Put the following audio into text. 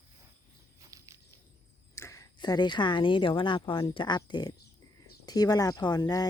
สวัสดีค่ะนี้เดี๋ยววราพรจะอัปเดต ที่วราพรได้